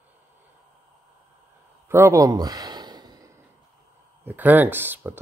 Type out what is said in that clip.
Problem. It cranks, but